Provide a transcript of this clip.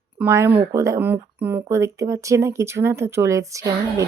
মায়ের মুখও দেখতে পাচ্ছি না, কিছু না। তো চলে এসেছি আমি।